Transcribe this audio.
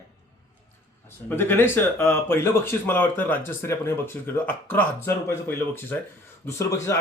असं. म्हणजे गणेश, पहिलं बक्षीस मला वाटतं राज्यस्तरीय आपण हे बक्षीस घेतो, 11,000 रुपयाचं पहिलं बक्षीस आहे. दुसरं बक्षीस.